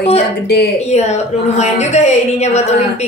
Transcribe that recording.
Poinnya gede. Iya, lumayan juga ya ininya buat Olimpik.